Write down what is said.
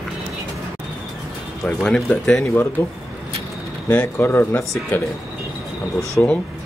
طيب وهنبدأ تاني برضو نكرر نفس الكلام، هنرشهم.